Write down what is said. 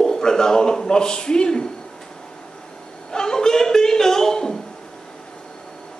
Para dar aula para os nossos filhos. Ela não ganha bem, não.